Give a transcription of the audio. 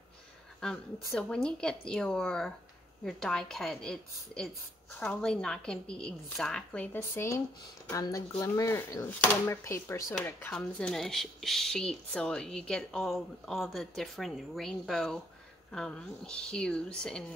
So when you get your die cut, it's probably not going to be exactly the same. The glimmer paper sort of comes in a sheet, so you get all the different rainbow hues.